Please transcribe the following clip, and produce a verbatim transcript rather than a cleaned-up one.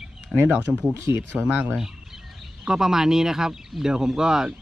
อันนี้ดอกชมพูขีดสวยมากเลย ก็ประมาณนี้นะครับ เดี๋ยวผมก็